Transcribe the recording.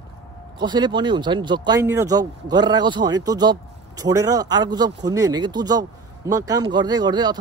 कसैले पनि हुन्छ नि, कहीँनिर जब गरिरहेको छ भने त्यो जब छोडेर अर्को जब खोज्ने होइन कि त्यो जबमा काम गर्दै गर्दै।